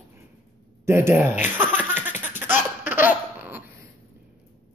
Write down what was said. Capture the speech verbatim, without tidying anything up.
Da da.